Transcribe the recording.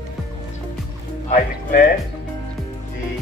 I declare the